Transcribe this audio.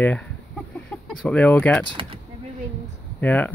That's what they all get. They're ruined. Yeah.